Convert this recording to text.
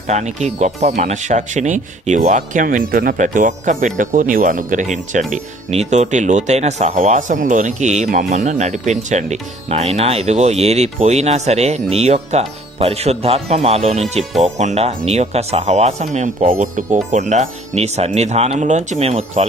టానికి గొప్ప మనస్సాక్షిని ఈ వాక్యం వింటున్న ప్రతి ఒక్క బిడ్డకు నీవు అనుగ్రహించండి. నీతోటి లోతైన సహవాసంలోనికి మమ్మల్ని నడిపించండి నాయనా. ఇదిగో ఏది పోయినా సరే నీ యొక్క పరిశుద్ధాత్మ మాలో నుంచి పోకుండా, నీ యొక్క సహవాసం మేము పోగొట్టుకోకుండా, నీ సన్నిధానంలోంచి మేము